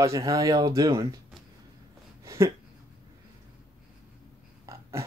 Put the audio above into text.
Watching, how y'all doing?